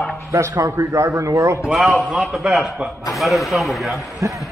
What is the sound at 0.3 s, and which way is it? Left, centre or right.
A man's voice, right.